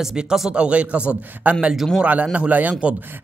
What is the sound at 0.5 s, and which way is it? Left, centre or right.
Speech, right.